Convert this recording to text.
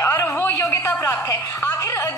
और वो योग्यता प्राप्त है। आखिर।